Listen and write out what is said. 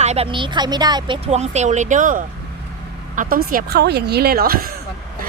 ายแบบนี้ใครไม่ได้ไปทวงเซลล์เลยเด้อ เอาต้องเสียบเข้าอย่างนี้เลยเหรอ มัน